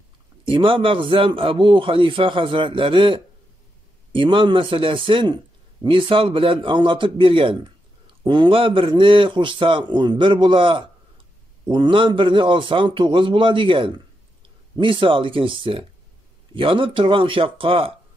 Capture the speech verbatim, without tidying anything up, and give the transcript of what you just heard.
Имам Әгъзам Әбу Ханифа хәзрәтләре иман мәсьәләсен мисал белән аңлатып биргән. Унга берне кушсаң, ун бер була, уннан берне алсаң, тугыз була дигән. Мисал икенчесе. Янып торган учакка.